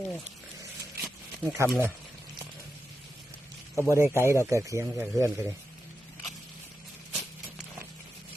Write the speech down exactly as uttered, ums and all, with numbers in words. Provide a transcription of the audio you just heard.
มันคำเลย ก็บ่ได้ไกลดอกเกิดเถียงกับเพื่อนกันเลย